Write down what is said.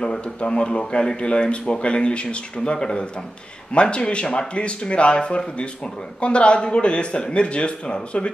వెతుకుతాం, are లొకాలిటీలో ఏం spoken English institute ఉందో అక్కడ వెళ్తాం. మంచి విషయం, అట్లీస్ట్ మీరు ఆ ఎఫర్ట్ తీసుకుంటారు. కొందరు అది కూడా చేస్తారు, మీరు చేస్తున్నారు. సో.